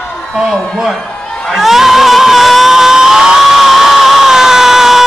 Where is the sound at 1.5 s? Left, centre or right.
Centre.